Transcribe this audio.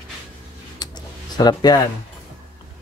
Sarap yan.